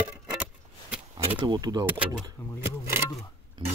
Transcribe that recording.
А это вот туда уходит. Эмалированное ведро.